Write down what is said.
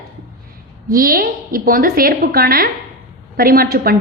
ஏ இப்போ வந்து சேர்ப்புக்கான பரிமாற்று பண்பு.